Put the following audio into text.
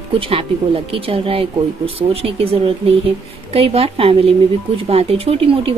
कुछ happy go lucky चल रहा है, कोई कुछ सोचने की जरूरत नहीं है। कई बार फैमिली में भी कुछ बातें, छोटी मोटी।